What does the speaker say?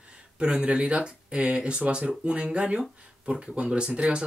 Pero en realidad eso va a ser un engaño, porque cuando les entregas